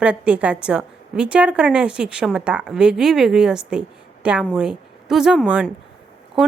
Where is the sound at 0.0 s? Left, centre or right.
Centre.